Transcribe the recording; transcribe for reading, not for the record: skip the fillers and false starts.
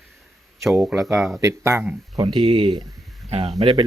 โช้คแล้วก็ติดตั้งคนที่ ไม่ได้ไป